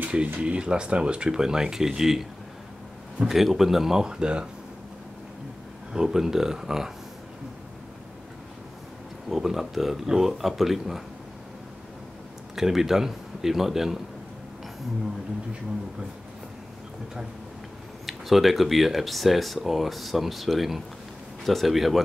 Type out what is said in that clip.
Kg. Last time was 3.9 kg. Okay, open the mouth, open up the lower upper lip. Can it be done? If not, then No, I don't think she want to open. It's quite tight. So there could be an abscess or some swelling. Just that we have one.